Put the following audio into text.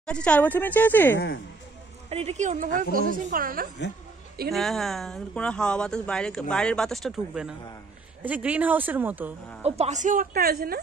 আচ্ছা, 4 বছর বেঁচে আছে। আর এটা কি অন্যভাবে প্রসেসিং করা না? হ্যাঁ হ্যাঁ, কোনো হাওয়া বাতাস বাইরের বাতাসটা ঢুকবে না। এই যে গ্রিন হাউসের মতো। ও পাশেও একটা আছে না?